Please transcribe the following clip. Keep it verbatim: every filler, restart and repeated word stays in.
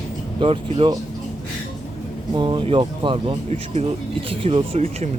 dört kilo mu? Yok pardon. üç kilo, iki kilosu üç yirmi.